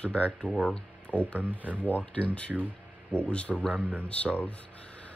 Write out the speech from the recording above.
The back door open and walked into what was the remnants of